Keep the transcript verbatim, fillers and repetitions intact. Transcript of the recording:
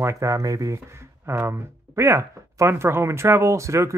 Like that maybe. Um, but yeah, fun for home and travel. Sudoku.